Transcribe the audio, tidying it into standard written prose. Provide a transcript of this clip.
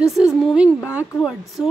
This is moving backward. So